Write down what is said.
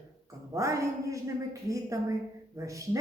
Конвалій ніжними квітами, вишневі.